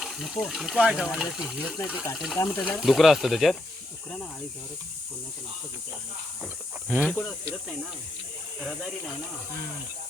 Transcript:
नको नको आहे. ते हिरत नाही ते काटेल काय म्हणतात त्याला? डुकरं असतं त्याच्यात. उकरा ना आई जर कोणाचं नातं घेतो. हम्म? कोणाला फिरत नाही ना, रहदारी नाही ना.